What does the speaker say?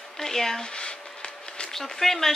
But yeah, so pretty much.